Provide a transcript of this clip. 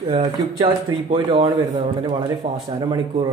Quick charge 3.0 ആണ് വരുന്നത്. അതുകൊണ്ട് തന്നെ വളരെ ഫാസ്റ്റ്, അരമണിക്കൂർ.